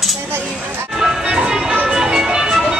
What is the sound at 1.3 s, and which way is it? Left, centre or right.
Music, centre.